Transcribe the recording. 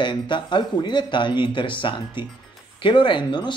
Presenta alcuni dettagli interessanti che lo rendono.